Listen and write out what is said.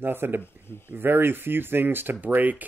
Very few things to break.